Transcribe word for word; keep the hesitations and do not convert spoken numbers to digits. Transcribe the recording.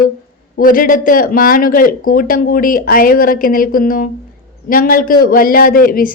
ഒരിടത്ത് മാനുകൾ കൂട്ടം കൂടി അയവിറക്കി നിൽക്കുന്നു. ഞങ്ങൾക്ക് വല്ലാതെ വിശ.